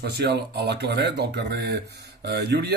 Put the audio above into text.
Especial a la Claret, al carrer Llúria.